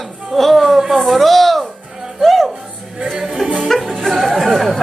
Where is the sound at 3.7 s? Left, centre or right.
Centre.